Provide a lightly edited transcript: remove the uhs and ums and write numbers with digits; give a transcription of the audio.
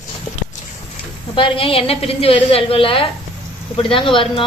பாருங்க, எண்ணெய் பிரிஞ்சு வருது அல்வால. இப்படி தாங்க வரணும்.